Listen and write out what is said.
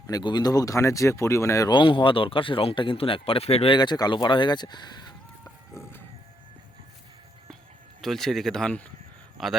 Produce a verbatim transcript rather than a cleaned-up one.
মানে গোবিন্দভোগ ধানের যে পরি মানে রং হওয়া দরকার, সেই রংটা কিন্তু একবারে ফেড হয়ে গেছে, কালো পাড়া হয়ে গেছে। চলছে এদিকে ধান আদায়।